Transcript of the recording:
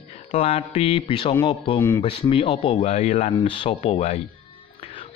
Lathi bisa ngobong besmi apa wae lan sapa wae.